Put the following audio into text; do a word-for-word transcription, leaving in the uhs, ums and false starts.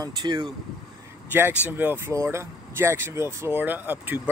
To Jacksonville, Florida, Jacksonville, Florida, up to